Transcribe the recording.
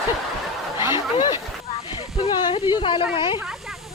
ขึ้นมาให้พี่ชายลงไหม